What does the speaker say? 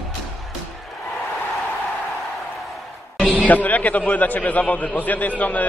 Kacper, jakie to były dla Ciebie zawody? Bo z jednej strony